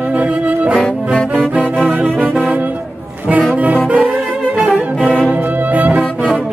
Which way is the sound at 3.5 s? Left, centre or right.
Right.